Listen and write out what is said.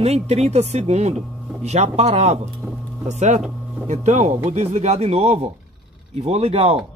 Nem 30 segundos, já parava, tá certo? Então, ó, vou desligar de novo, ó, e vou ligar, ó.